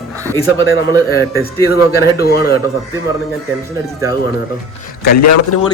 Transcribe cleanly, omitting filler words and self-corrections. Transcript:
ഈസപ്പത്തെ നമ്മൾ ടെസ്റ്റ് ചെയ്ത് നോക്കാനായിട്ട് പോവാണ് കേട്ടോ. സത്യം പറഞ്ഞാൽ ഞാൻ ടെൻഷൻ അടിച്ച് ചാവുകയാണ് കേട്ടോ. കല്യാണത്തിന് പോലും.